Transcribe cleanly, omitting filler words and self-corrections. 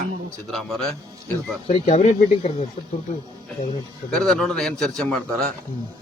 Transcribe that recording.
ಸಿದ್ದರಾಮಯ್ಯ ಇರ್ತಾರೆ. ಸರಿ, cabinet meeting ಕರೆದಾರೆ sir, ತುರ್ತು ಕ್ಯಾಬಿನೆಟ್. ಕರೆದ ನೋಡೋಣ, ಏನ್ ಚರ್ಚೆ ಮಾಡ್ತಾರ.